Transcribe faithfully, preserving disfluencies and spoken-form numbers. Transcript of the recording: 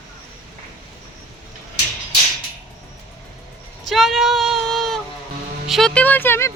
চলো, সত্যি বলছি আমি।